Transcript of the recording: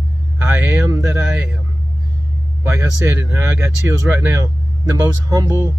I am that I am. Like I said, and I got chills right now, the most humble